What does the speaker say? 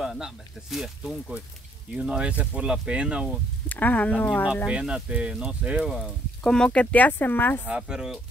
No, este sí es tunco. Y uno a veces por la pena, vos. Ajá, la misma pena te, no sé, va. Como que te hace más. Ajá, pero.